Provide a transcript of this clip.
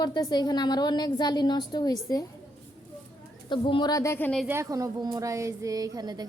করতেছে। এখানে আমার অনেক জালি নষ্ট হয়েছে। তো বুমরা দেখেন, এই যে এখনো বুমরা, এই যে এখানে দেখেন।